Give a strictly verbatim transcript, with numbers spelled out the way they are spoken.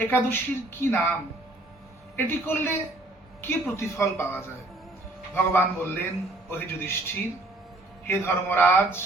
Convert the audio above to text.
একাদশীর কি নাম? এটি করলে কি প্রতিফল পাওয়া যায়? ভগবান বললেন, ওহে যুধিষ্ঠির, হে ধর্মরাজ।